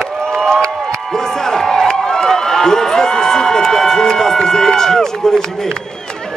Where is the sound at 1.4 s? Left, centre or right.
Centre.